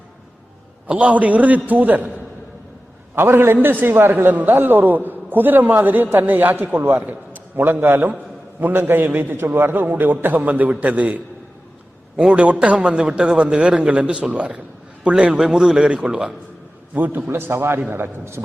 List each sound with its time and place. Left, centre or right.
0.9 s a man's voice: right
3.2 s a man's voice: right; by 16.3 s centre
16.9 s a man's voice: right